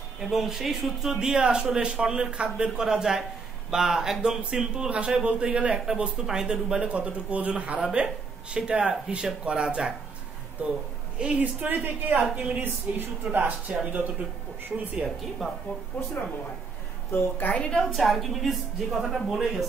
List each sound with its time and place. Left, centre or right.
0.2 s a man's voice: centre
11.1 s a woman's voice: centre
15.9 s a woman's voice: left
17.6 s a woman's voice: centre
17.9 s speech: centre